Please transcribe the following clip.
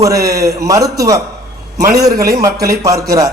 ஒரு மருத்துவர் மனிதர்களை, மக்களை பார்க்கிறார்.